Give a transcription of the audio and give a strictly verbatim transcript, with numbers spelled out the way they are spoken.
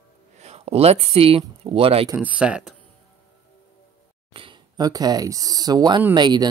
Let's see what I can set. Okay, so one maiden.